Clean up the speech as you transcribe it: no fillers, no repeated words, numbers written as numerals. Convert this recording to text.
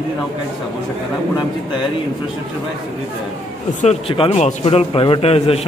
हांव कांयच सांगूंक शकना, पूण आमची तयारी इन्फ्रास्ट्रक्चर वायज सगळी तयार. Sir, Chicalim hospital privatisation.